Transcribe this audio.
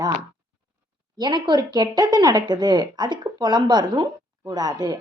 எனக்கு ஒரு கெட்டது நடக்குது, அதுக்கு புலம்புறதும் கூடாது.